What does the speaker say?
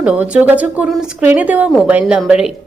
যোগাযোগ করুন স্ক্রিনে দেওয়া মোবাইল নম্বরে।